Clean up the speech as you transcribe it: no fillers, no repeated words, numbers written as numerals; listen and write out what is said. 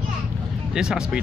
This has to be